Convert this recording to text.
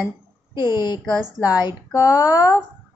Take a slight curve.